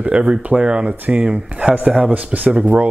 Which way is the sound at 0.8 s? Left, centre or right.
Right.